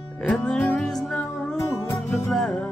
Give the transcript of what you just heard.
And there is no room to fly.